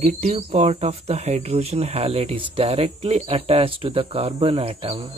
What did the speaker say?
Negative part of the hydrogen halide is directly attached to the carbon atom.